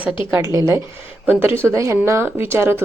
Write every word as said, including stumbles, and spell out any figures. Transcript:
साठी काढलेलं आहे, पण तरीसुद्धा ह्यांना विचारत.